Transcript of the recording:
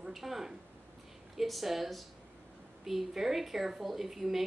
Over time. It says, be very careful if you make